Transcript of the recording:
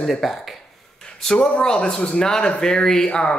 Send it back. So overall, this was not a very